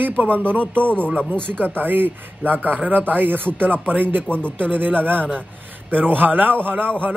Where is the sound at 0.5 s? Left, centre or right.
Right.